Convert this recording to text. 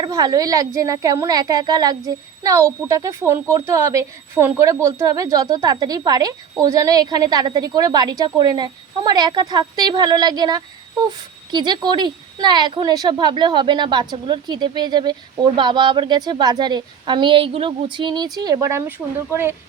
আর ভালোই লাগছে না, কেমন একা একা লাগছে। না, অপুটাকে ফোন করতে হবে, ফোন করে বলতে হবে যত তাড়াতাড়ি পারে ও যেন এখানে তাড়াতাড়ি করে বাড়িটা করে নেয়। আমার একা থাকতেই ভালো লাগে না। উফ, কী যে করি। না, এখন এসব ভাবলে হবে না, বাচ্চাগুলোর খিদে পেয়ে যাবে। ওর বাবা আবার গেছে বাজারে। আমি এইগুলো গুছিয়ে নিয়েছি, এবার আমি সুন্দর করে।